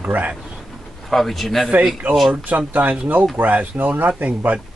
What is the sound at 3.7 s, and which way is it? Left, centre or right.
Speech, right.